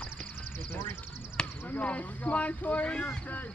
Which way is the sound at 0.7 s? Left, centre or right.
Left.